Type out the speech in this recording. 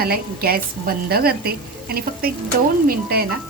Gas बंद करते आणि फक्त एक 2 मिनटं आहे ना.